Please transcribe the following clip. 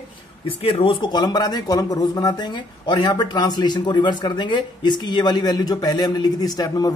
इसके रोज को कॉलम बना देंगे, कॉलम को रोज बनाते हैं और यहाँ पे ट्रांसलेशन को रिवर्स कर देंगे। इसकी ये वाली वैल्यू जो पहले हमने लिखी थी स्टेप नंबर।